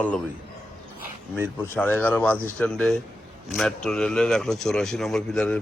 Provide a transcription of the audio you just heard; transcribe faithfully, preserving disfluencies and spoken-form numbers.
পল্লবী। মিরপুর সাড়ে এগারো বাস স্ট্যান্ডে মেট্রো রেলের একশো চৌরাশি নম্বর পিলারের।